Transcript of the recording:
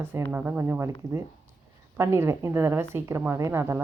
செய்யணுன்னா தான் கொஞ்சம் வலிக்குது. பண்ணிடுவேன் இந்த தடவை சீக்கிரமாகவே நான் அதெல்லாம்.